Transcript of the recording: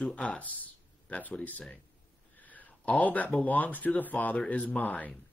To us. That's what he's saying. All that belongs to the Father is mine.